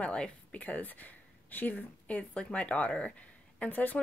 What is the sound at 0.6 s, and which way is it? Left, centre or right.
A woman's voice, left.